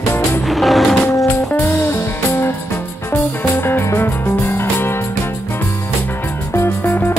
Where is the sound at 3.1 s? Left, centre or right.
Left.